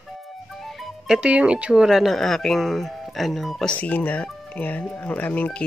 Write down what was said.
Ito yung itsura ng aking kusina. Yan, ang aming